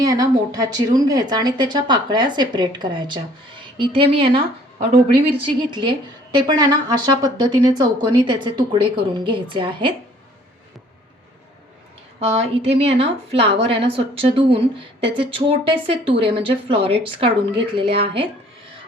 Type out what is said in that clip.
आहे ना मोठा चिरून घ्यायचा आणि त्याच्या पाकळ्या सेपरेट करायच्या. इथे मी आहे ना ढोबळी मिरची घेतली आहे, ते पण आहे ना अशा पद्धतीने चौकोनी त्याचे तुकडे करून घ्यायचे आहेत. इथे मी आहे ना फ्लावर आहे ना स्वच्छ धुवून त्याचे छोटेसे तुरे म्हणजे फ्लॉरेट्स काढून घेतलेले आहेत.